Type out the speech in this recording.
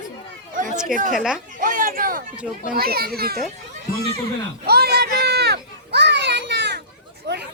আজকের খেলা যোগব্যায়াম প্রতিযোগিতা। সঙ্গে করবে না।